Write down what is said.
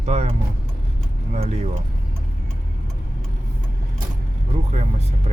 Повертаємо наліво. Рухаємося.